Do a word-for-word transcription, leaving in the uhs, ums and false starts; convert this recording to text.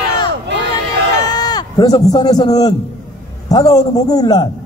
그래서 부산에서는 다가오는 목요일 날.